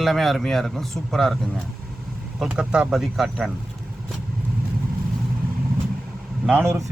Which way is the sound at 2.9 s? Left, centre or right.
Centre.